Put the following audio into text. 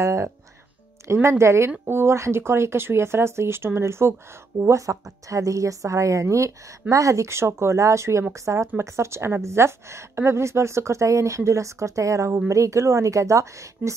المندرين، وراح نديكوري هكا شوية fraise طيشته من الفوق وفقط. هذه هي السهرة يعني مع هذيك الشوكولا شوية مكسرات، ما كثرتش أنا بزاف. اما بالنسبة للسكر تاعي يعني الحمد لله السكر تاعي راهو مريقل وراني قاعدة.